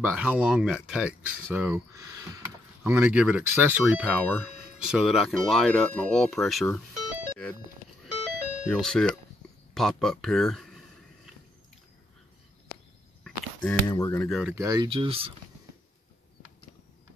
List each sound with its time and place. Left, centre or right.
0.0 s speech: centre
8.6 s speech: centre
13.2 s a sound: centre
13.8 s speech: centre
14.5 s speech: centre